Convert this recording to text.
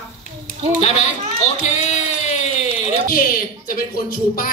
ได้ไหมโอเค เดี๋ยวพี่เอจะเป็นคนชูป้าย